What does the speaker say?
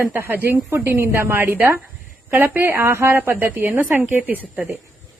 ಅಂತಹ ಜಂಕ್ ಫುಡ್ಡಿನಿಂದ ಮಾಡಿದ ಕಳಪೆ ಆಹಾರ ಪದ್ಧತಿಯನ್ನು ಸಂಕೇತಿಸುತ್ತದೆ.